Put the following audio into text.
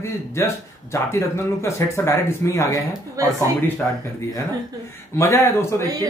कि जस्ट जाति रत्नम का सेट से डायरेक्ट इसमें ही आ गए हैं और कॉमेडी स्टार्ट कर दी है ना। मजा आया दोस्तों देख के।